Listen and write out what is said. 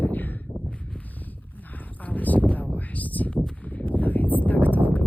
No, ale się udało jeszcze. No więc tak to wygląda.